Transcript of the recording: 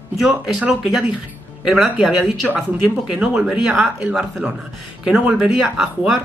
Yo es algo que ya dije. Es verdad que había dicho hace un tiempo que no volvería a el Barcelona, que no volvería a jugar.